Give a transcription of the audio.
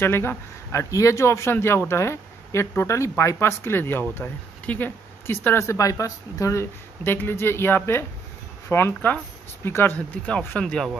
चलेगा। और ये जो ऑप्शन दिया होता है ये टोटली बाईपास के लिए दिया होता है, ठीक है। किस तरह से बाईपास, इधर देख लीजिए, यहाँ पे फ्रंट का स्पीकर का ऑप्शन दिया हुआ।